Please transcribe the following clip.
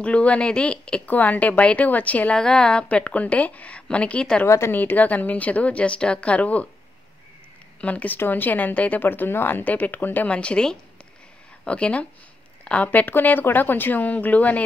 Glue అనేది ఎక్కువ అంటే బయటకు వచ్చేలాగా పెట్టుకుంటే మనకి తర్వాత నీట్గా కనిపించదు. జస్ట్ ఆ కరువు మనకి స్టోన్ చైన్ ఎంత అయితే పడుతుందో అంతే పెట్టుకుంటే మంచిది. ఓకేనా? పెట్టుకునేది కూడా కొంచెం గ్లూ అనేది.